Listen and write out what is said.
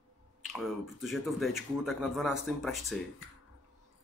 Protože je to v Dčku, tak na 12. pražci.